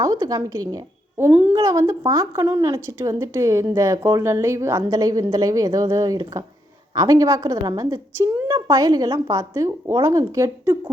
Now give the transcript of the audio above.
அவுத்து காமிக்கிறீங்க. உங்களை வந்து பார்க்கணுன்னு நினச்சிட்டு வந்துட்டு இந்த கோல்டன் லைவ், அந்த லைவ், இந்த லைவ் ஏதோ ஏதோ இருக்கான். அவங்க பார்க்குறது இல்லாமல் இந்த சின்ன பயலுகள்லாம் பார்த்து உலகம் கெட்டு.